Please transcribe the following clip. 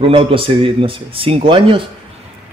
Un auto hace, no sé, 5 años.